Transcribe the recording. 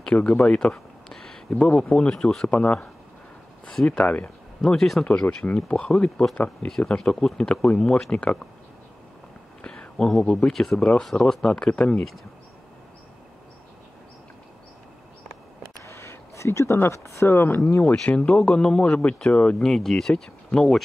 Таких габаритов. И была бы полностью усыпана цветами. Ну, здесь она тоже очень неплохо выглядит, просто, естественно, что куст не такой мощный, как он мог бы быть, если бы рос на открытом месте. Цветет она в целом не очень долго, но может быть дней 10, но очень.